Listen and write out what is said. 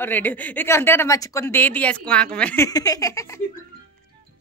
Ready. ये क्या देखना, मैं कौन दे दिया इसको आंख में।